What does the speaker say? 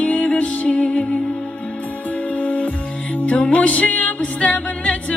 Вірші, тому що я без тебе не.